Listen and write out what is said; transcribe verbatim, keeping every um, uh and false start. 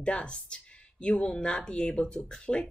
Dust. You will not be able to click.